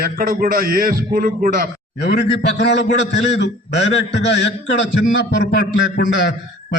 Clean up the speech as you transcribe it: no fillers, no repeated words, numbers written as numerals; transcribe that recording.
ఎక్కడ కూడా ఏ స్కూలుకు కూడా ఎవరికి పక్కన వాళ్ళకు కూడా తెలియదు. డైరెక్ట్ గా ఎక్కడ చిన్న పొరపాటు లేకుండా.